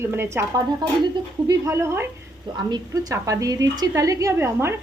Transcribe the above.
মানে চাপা ঢাকা দিলে তো খুবই ভালো হয়। তো আমি একটু চাপা দিয়ে দিচ্ছি, তাহলে কী হবে আমার।